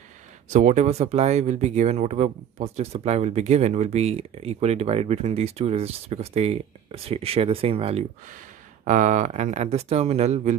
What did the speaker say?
So whatever supply will be given, whatever positive supply will be given, will be equally divided between these two resistors because they share the same value. And at this terminal will